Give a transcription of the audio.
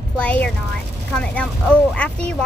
Play or not. Comment down. Oh, after you watch.